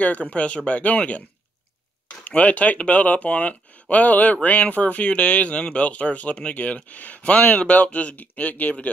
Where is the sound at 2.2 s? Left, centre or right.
Left.